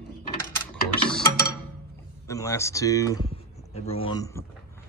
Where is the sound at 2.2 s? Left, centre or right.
Centre.